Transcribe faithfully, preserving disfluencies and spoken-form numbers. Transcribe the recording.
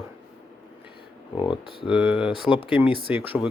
От. Е, Слабке місце, якщо ви